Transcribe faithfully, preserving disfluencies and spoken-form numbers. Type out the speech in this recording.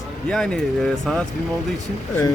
Yani e, sanat filmi olduğu için.